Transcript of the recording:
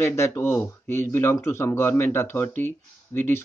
That, oh, he belongs to some government authority. We